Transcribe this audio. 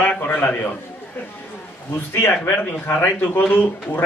Horrela dio. Guztiak berdin jarraituko du.